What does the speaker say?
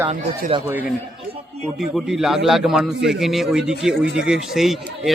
স্নান করছে দেখো এখানে কোটি কোটি লাখ লাখ মানুষ এখানে, ওইদিকে ওইদিকে সেই।